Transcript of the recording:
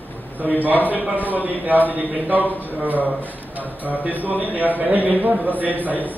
So ఈ bond paper అది తయారు చేసి ప్రింట్అవుట్ తీసుకొని they are cutting it to the same size.